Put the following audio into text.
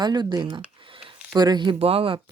Людина перегибала.